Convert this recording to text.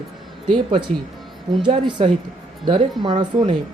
તે પછી પૂજારી સહિત દરેક માણસોને.